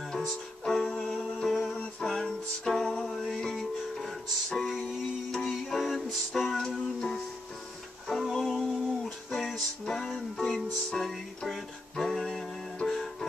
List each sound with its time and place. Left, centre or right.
0.2 s music: centre
5.3 s music: centre